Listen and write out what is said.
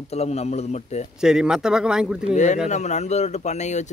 கொடுத்துடலாம் நம்மளது மட்டும். சரி, மற்ற பக்கம் வாங்கி கொடுத்துருவீங்க? நம்ம நண்பர்கிட்ட பண்ணைய வச்சு.